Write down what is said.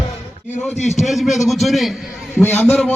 ఈ రోజు ఈ స్టేజ్ మీద కూర్చొని మీ అందరి.